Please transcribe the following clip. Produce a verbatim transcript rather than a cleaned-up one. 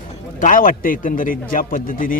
काय वाटतं एकंदरीत ज्या पद्धतीने?